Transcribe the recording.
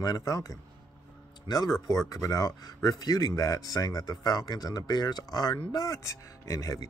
Atlanta Falcon. Another report coming out refuting that, saying that the Falcons and the Bears are not in heavy